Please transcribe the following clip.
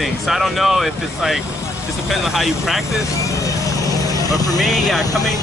So I don't know if it's like, just depends on how you practice. But for me, yeah, coming.